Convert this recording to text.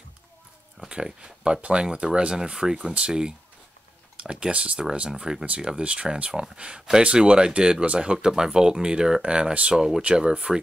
Okay, by playing with the resonant frequency, I guess it's the resonant frequency of this transformer. Basically what I did was I hooked up my voltmeter and I saw whichever frequency.